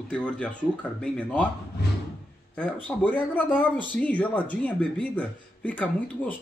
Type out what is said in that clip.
O teor de açúcar bem menor. O sabor é agradável, sim, geladinha, bebida, fica muito gostoso.